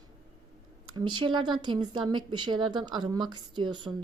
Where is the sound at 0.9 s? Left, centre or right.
Centre.